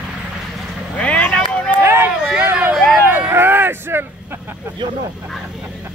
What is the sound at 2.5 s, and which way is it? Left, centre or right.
Vehicle, right.